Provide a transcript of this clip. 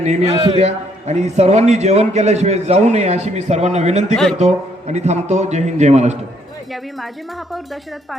नेहमी असू द्या आणि सर्वांनी जेवण केल्याशिवाय जाऊ नये अशी मी सर्वांना विनंती करतो आणि थांबतो. जय हिंद, जय महाराष्ट्र. यावेळी माजी महापौर दशरथ.